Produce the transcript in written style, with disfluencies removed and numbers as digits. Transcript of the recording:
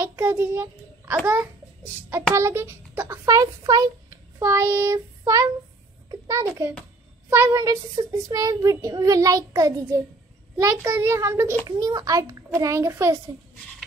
Like कर दीजिए अगर अच्छा लगे तो 5 5 5 5 कितना लिखे 500 इसमें लाइक कर दीजिए, लाइक कर दीजिए। हम लोग एक न्यू आर्ट बनाएंगे फिर से।